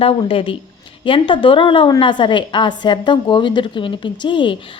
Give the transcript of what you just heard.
ఉండేది. ఎంత దూరంలో ఉన్నా సరే ఆ శబ్దం గోవిందుడికి వినిపించి.